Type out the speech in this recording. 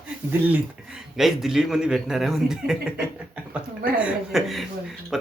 दिल्लीत गाईज, दिल्लीमध्ये भेटणार आहे म्हणते. बरं.